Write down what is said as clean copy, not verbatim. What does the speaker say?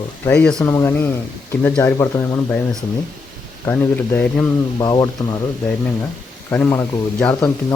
Try చేస్తున్నాము కానీ కింద జారి పడతామేమో అని భయం వేస్తుంది. కానీ వీళ్ళు ధైర్యం బాగా పడుతున్నారు ధైర్యంగా. కానీ మనకు జారుతాం కింద.